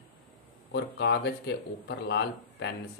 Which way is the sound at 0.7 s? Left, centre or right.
Left.